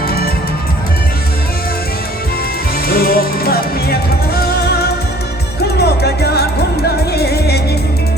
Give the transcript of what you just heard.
หลงมักเมียเขา คนโลกกะยานคนใด